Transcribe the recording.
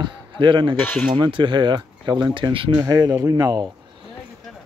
لێرە negative moment هەیە یا بڵێن tension هەیە لە ڕووی ناوەوە.